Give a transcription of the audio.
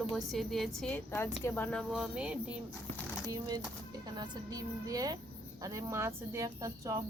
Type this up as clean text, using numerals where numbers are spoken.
বসিয়ে দিয়েছি। তো আজকে বানাবো আমি ডিমের, এখানে আছে ডিম দিয়ে আর এই মাছ দিয়ে একটা চপ।